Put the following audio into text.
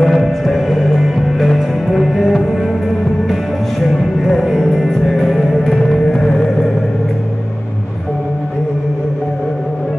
รักเธอและทั้งหมดนั้น ฉันให้เธอ คนเดียว